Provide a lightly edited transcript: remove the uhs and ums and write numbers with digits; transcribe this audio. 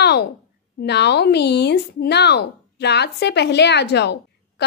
Now, now means now, रात से पहले आ जाओ।